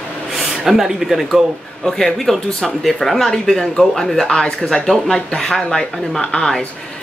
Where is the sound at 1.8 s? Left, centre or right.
Centre.